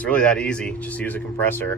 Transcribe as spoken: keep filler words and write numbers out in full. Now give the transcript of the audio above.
It's really that easy. Just use a compressor.